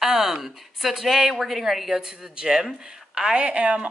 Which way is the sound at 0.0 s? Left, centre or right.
Centre.